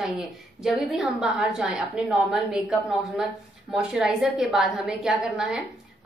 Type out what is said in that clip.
चाहिए। जब भी हम बाहर जाएं अपने normal makeup, normal moisturiser के बाद हमें क्या करना है?